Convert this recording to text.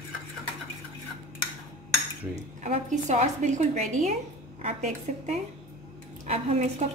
Three. अब आपकी sauce बिल्कुल रेडी है, आप देख सकते हैं। अब हम इसको।